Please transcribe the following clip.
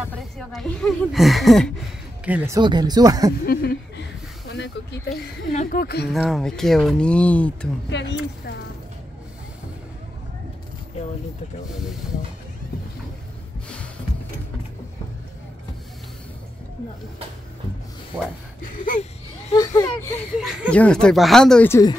La presión ahí. Que le suba, que le suba. Una coquita. Una coca. No, qué bonito. Qué vista. Qué bonito, qué bonito. No. Bueno. Yo no estoy bajando, bicho.